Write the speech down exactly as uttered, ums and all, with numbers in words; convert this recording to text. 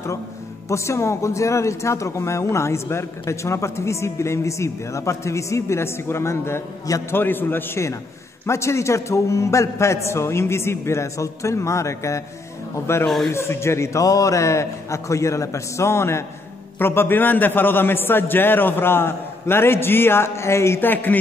Possiamo considerare il teatro come un iceberg, c'è una parte visibile e invisibile. La parte visibile è sicuramente gli attori sulla scena, ma c'è di certo un bel pezzo invisibile sotto il mare che è, ovvero il suggeritore, accogliere le persone. Probabilmente farò da messaggero fra la regia e i tecnici.